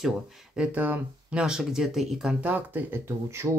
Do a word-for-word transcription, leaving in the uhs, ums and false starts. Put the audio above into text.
Это наши где-то и контакты, это учеба.